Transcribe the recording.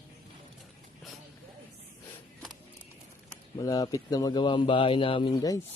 Malapit na magawa ang bahay namin, guys.